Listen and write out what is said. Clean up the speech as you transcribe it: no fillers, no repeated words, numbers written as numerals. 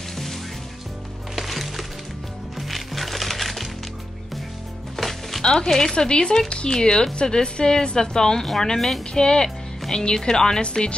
Okay, so these are cute. So this is the foam ornament kit, and you could honestly